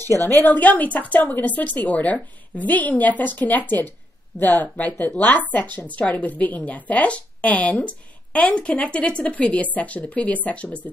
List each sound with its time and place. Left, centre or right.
0.4 s a woman's voice: left
4.3 s speech: left
4.7 s a woman's voice: centre